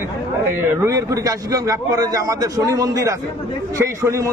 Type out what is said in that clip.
রুইয়ের কুড়ি কাশিগঞ্জ ঘাট পরে যে আমাদের শনি মন্দির আছে, সেই শনি।